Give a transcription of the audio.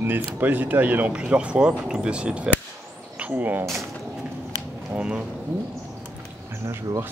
Il ne faut pas hésiter à y aller en plusieurs fois plutôt que d'essayer de faire tout en un coup. Et là, je vais voir.